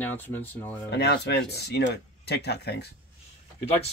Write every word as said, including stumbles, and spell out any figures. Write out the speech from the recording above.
Announcements and all that other good stuff, yeah. Announcements, you know, TikTok things. If you'd like to